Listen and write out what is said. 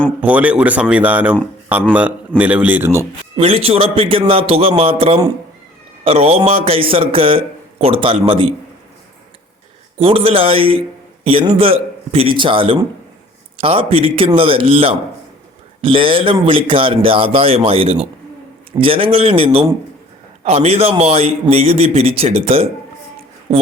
പോലെ ഒരു സംവിധാനം അന്ന് നിലവിലിരുന്നു. വിളിച്ചുറപ്പിക്കുന്ന തുക മാത്രം റോമ കൈസർക്ക് കൊടുത്താൽ മതി. കൂടുതലായി എന്ത് പിരിച്ചാലും ആ പിരിക്കുന്നതെല്ലാം ലേലം വിളിക്കാരന്റെ ആദായമായിരുന്നു. ജനങ്ങളിൽ നിന്നും അമിതമായി നികുതി പിരിച്ചെടുത്ത്.